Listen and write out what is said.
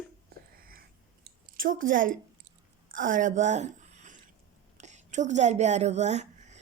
Çok güzel araba. Çok güzel bir araba.